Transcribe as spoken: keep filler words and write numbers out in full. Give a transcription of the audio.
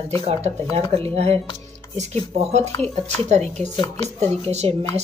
बाजरे का आटा तैयार कर लिया है। इसकी बहुत ही अच्छी तरीके से इस तरीके से मैश।